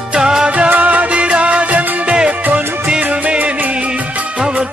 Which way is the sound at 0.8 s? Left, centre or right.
Right.